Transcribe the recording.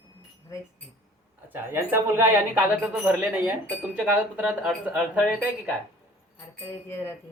भरायचं. अच्छा, यांचा मुलगा, यांनी कागदपत्र भरले नाही आहे, तर तुमच्या कागदपत्रात अडथळे येत आहे की काय? अडथळे येते जरा.